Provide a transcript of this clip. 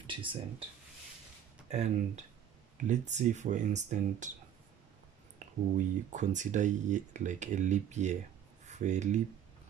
Cent. And let's say, for instance, we consider like a leap year. For a leap